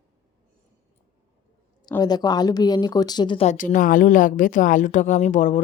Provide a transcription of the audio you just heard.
আবার দেখো আলু বিরিয়ানি করছি যেহেতু, তার জন্য আলু লাগবে, তো আলুটাকে আমি বড় বড়।